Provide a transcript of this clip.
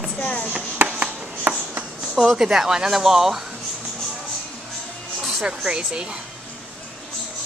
Well, look at that one on the wall. So crazy.